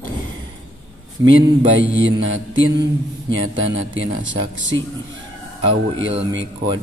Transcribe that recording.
Min bayyinatin nyatana tina saksi au ilmi.